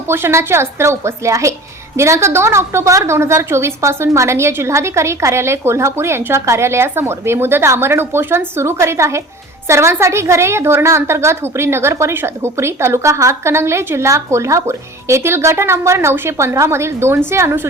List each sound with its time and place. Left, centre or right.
0.1 s a woman's voice: right